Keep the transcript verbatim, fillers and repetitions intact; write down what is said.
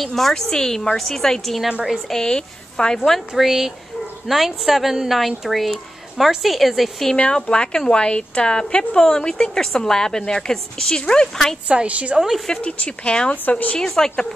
Marcy. Marcy's I D number is A five one three nine seven nine three. Marcy is a female black and white uh, pit bull, and we think there's some lab in there because she's really pint-sized. She's only fifty-two pounds, so she's like the